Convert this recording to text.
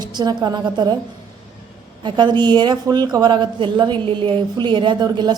ಎಷ್ಟು ಜನ ಕಾಣಕತ್ತಾರ. ಯಾಕಂದ್ರೆ ಈ area full cover ಆಗತ್ತೆ ಎಲ್ಲರೂ. ಇಲ್ಲಿ ಫುಲ್ ಏರಿಯಾದವ್ರಿಗೆಲ್ಲ.